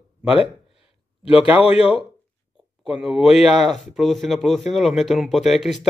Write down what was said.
¿Vale? Lo que hago yo, cuando voy produciendo, los meto en un pote de cristal.